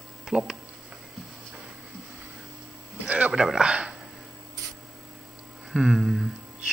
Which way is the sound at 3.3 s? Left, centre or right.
Centre.